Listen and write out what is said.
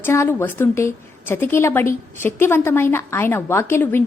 వచనాలు వస్తుంటే చతికిలబడి శక్తివంతమైన ఆయన వాక్యలు.